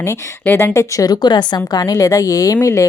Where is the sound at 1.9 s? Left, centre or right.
Left.